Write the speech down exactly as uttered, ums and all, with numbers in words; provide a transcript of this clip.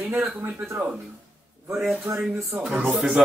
Sei nera come il petrolio. Vorrei attuare il mio sogno. Un'offesa.